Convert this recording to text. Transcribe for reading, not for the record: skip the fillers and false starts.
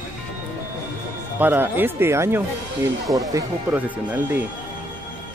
Para este año, el cortejo procesional de